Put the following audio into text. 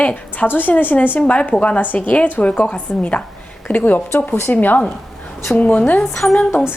자주 신으시는 신발 보관하시기에 좋을 것 같습니다. 그리고 옆쪽 보시면 중문은 삼연동.